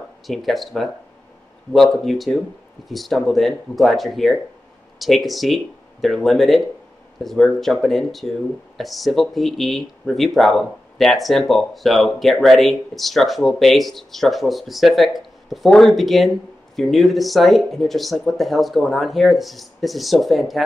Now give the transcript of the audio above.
Team Kestova. Welcome, YouTube. If you stumbled in, I'm glad you're here. Take a seat. They're limited because we're jumping into a civil PE review problem. That simple. So get ready. It's structural based, structural specific. Before we begin, if you're new to the site and you're just like, what the hell's going on here? This is so fantastic.